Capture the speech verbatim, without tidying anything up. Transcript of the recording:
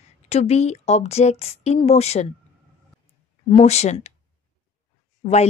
to be objects in motion. Motion. While